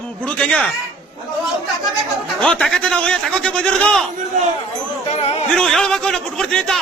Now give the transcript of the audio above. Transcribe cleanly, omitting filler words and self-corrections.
ಬಿಡುಕ್ ಹೆಂಗೆ? ಓ, ತಕತೆ ನಾವು ತಗೋಕೆ ಬಂದಿರೋದು. ನೀನು ಹೇಳ್ಬೇಕು, ನಾವು ಬಿಟ್ಕೊಡ್ತೀನಿ ಅಂತ.